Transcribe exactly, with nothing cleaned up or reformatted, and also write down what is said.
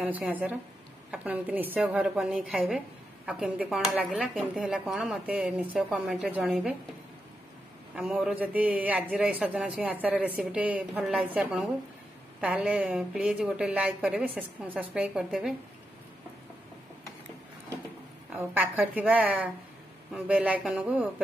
ଛୁଇଁ ଆଚାର। ଆପଣ ଏମିତି ନିଶ୍ଚୟ ଘରେ ବନେଇ ଖାଇବେ। ଆଉ କେମିତି କ'ଣ ଲାଗିଲା, କେମିତି ହେଲା କ'ଣ, ମୋତେ ନିଶ୍ଚୟ କମେଣ୍ଟରେ ଜଣେଇବେ। ଆଉ ମୋର ଯଦି ଆଜିର ଏଇ ସଜନା ଛୁଇଁ ଆଚାର ରେସିପିଟି ଭଲ ଲାଗିଛି ଆପଣଙ୍କୁ, ତାହେଲେ ପ୍ଲିଜ୍ ଗୋଟେ ଲାଇକ୍ କରିବେ, ସବସ୍କ୍ରାଇବ୍ କରିଦେବେ ଆଉ ପାଖରେ ଥିବା ବେଲ୍ ଆଇକନ୍କୁ।